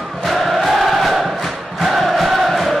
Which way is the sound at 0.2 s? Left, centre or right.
Centre.